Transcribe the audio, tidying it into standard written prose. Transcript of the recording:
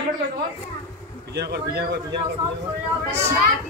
পিছনে কর, পিছনে কর, পিছনে কর, পিছনে কর।